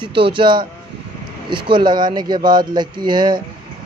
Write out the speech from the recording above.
त्वचा इसको लगाने के बाद लगती है।